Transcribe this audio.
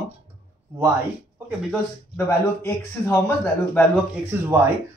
Y, okay, because the value of x is how much? The value of x is y.